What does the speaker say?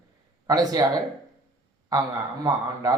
கடைசியாக அவங்க அம்மா ஆண்டாள்.